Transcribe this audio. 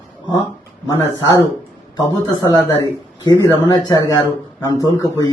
మన సారు ప్రభుత్వ సలహాదారి కేవి రమణాచారి గారు నన్ను తోలుకపోయి.